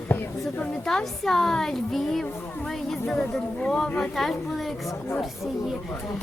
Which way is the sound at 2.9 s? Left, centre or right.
Centre.